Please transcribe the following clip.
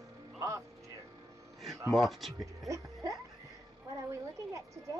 Moth Chair. Moth chair. What are we looking at today?